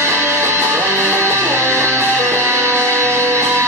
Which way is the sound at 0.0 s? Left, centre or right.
Right.